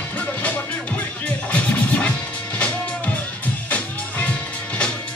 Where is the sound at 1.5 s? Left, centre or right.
Left.